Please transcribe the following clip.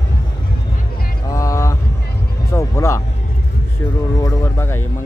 चौफुला शिरूर रोडवर बघा हे.